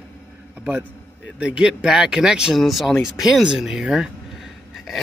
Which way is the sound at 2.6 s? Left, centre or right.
Centre.